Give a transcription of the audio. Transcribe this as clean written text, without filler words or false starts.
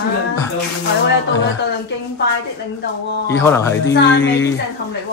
係喎，有道敬拜的領導喎。咦，可能係讚美的啲震撼力喎。